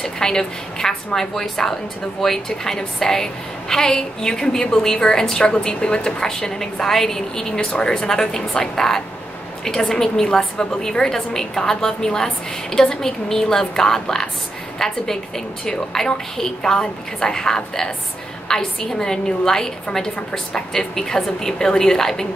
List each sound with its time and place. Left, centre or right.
0.0 s a woman's voice: centre
6.1 s a woman's voice: centre